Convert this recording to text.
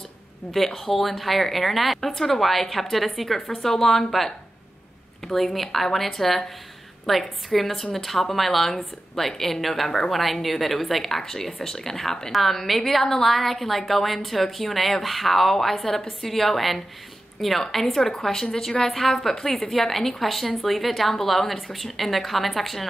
The whole entire internet. That's sort of why I kept it a secret for so long, but believe me, I wanted to like scream this from the top of my lungs like in November when I knew that it was like actually officially gonna happen. Maybe down the line I can like go into a Q&A of how I set up a studio and you know, any sort of questions that you guys have, but please, if you have any questions, leave it down below in the description, in the comment section.